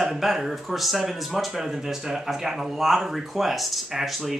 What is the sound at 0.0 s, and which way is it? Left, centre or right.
Speech, centre.